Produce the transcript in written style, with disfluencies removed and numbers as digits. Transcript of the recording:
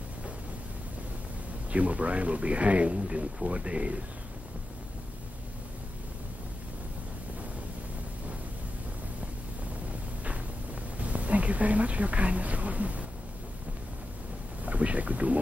Jim O'Brien will be hanged in 4 days. Thank you very much for your kindness, Warden. I wish I could do more.